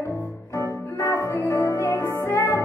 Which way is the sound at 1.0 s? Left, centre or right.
Left.